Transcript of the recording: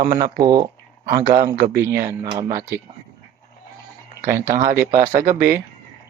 Na po hanggang gabi niyan, mga kamatik. Kaya tanghali pa sa gabi.